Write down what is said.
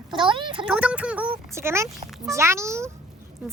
도전 도정천국. 지금은 자니.